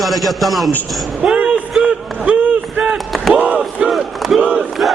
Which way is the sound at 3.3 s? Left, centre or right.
Centre.